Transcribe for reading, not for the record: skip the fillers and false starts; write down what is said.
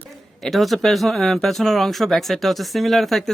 এটা হচ্ছে পেছনের অংশ, ব্যাক সাইডটা হচ্ছে সিমিলার থাকতে।